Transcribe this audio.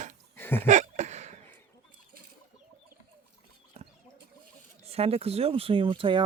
Sen de kızıyor musun yumurtayı?